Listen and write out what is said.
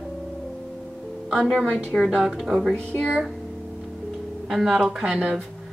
Under my tear duct over here, and that'll kind of